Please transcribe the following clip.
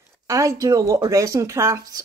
I do a lot of resin crafts.